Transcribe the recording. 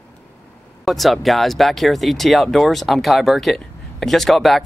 What's up, guys? Back here with ET Outdoors. I'm Kai Burkett. I just got back